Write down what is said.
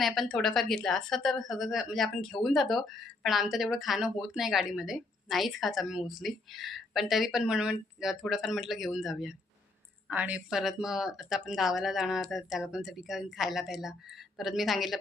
नाही, पण थोडंफार घेतलं. असं तर सगळं म्हणजे आपण घेऊन जातो, पण आमचं तेवढं खाणं होत नाही गाडीमध्ये, नाहीच खात आम्ही मोस्टली. पण तरी पण म्हणून थोडंफार म्हटलं घेऊन जाऊया. आणि परत मग आता आपण गावाला जाणार, तर त्या लोकांसाठी काय खायला प्यायला. परत मी सांगितलं.